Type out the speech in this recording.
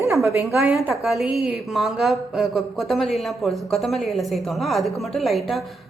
நம்ம வெங்காயம், தக்காளி, மாங்காய், கொத்தமல்லியெல்லாம் கொத்தமல்லி இலை சேர்த்தோம்னா அதுக்கு மட்டும் லைட்டாக.